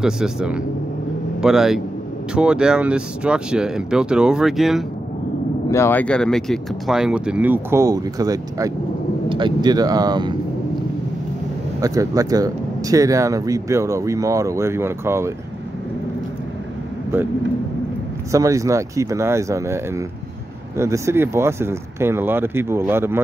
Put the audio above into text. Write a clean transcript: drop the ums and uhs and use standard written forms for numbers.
System, but I tore down this structure and built it over again. Now I got to make it complying with the new code because I did a like a tear down and rebuild or remodel, whatever you want to call it. But somebody's not keeping eyes on that, and the city of Boston is paying a lot of people a lot of money.